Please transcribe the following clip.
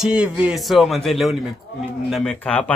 TV. So manze leo nimekaa hapa.